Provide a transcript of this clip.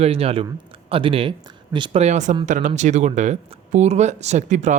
കഴിഞ്ഞാലും അതിനെ നിഷ്പ്രയാസം തരണം ചെയ്തുകൊണ്ട് പൂർവ്വ ശക്തി.